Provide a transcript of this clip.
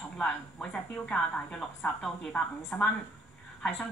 重量，每隻標價大約60到250蚊。係商。